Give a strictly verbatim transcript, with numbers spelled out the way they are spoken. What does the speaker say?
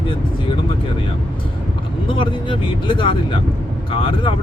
എന്ത് ചെയ്യണം എന്നൊക്കെ അറിയാം. അന്ന് പറഞ്ഞു കഴിഞ്ഞാൽ വീട്ടിൽ കാറില്ല, കാറിൽ അവിടെ.